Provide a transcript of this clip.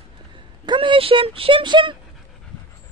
Come here, Shim. Shim, Shim.